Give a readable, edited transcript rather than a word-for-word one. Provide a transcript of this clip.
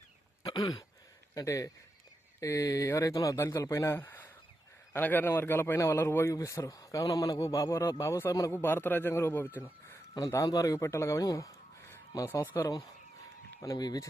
అంటే ఈ ఎవరైతే ఉన్నారో దళితులపైన, అణగారిన వర్గాలపైన వాళ్ళ రుబాబు చూపిస్తారు. కావున మనకు బాబాసాహెబ్ మనకు భారత రాజ్యాంగం రూపాయించాడు. మనం దాని ద్వారా చూపెట్టాలి. కానీ మన సంస్కారం మనం ఈ.